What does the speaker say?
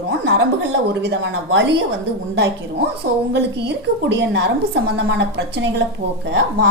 நரம்புகளில் ஒரு விதமான வலியை வந்து உண்டாக்கிரும். ஸோ உங்களுக்கு இருக்கக்கூடிய நரம்பு சம்பந்தமான பிரச்சனைகளை போக்க.